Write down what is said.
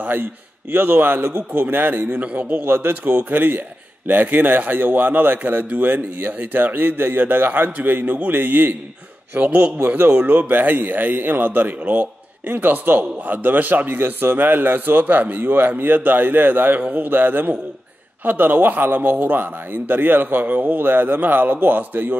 Tahay iyadoo aan lagu koobnaanaynin xuquuqda dadka oo keliya, laakiin ay xayawaanada kala duwan iyo xitaa ciidda iyo dhagaxantuba inagu leeyihiin xuquuq buuxda oo loo baahan yahay in la daryeelo. Inkasta uu haddaba shacbiga Somaliland soo fahmayo ahmiyadda ay leedahay xuquuqda aadamuhu, haddana waxaa lama huraan ah in daryeelka xuquuqda aadamaha lagu hasteeyo.